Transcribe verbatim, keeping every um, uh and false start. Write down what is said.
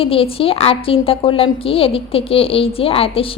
দিয়েছি। আর চিন্তা করলাম কি, এদিক থেকে এই যে আয়াতের।